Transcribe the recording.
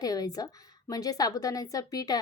ठेवायचं. म्हणजे साबुदाण्याचं पीठ.